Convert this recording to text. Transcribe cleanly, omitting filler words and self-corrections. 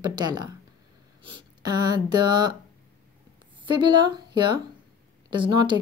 Patella. The fibula here does not take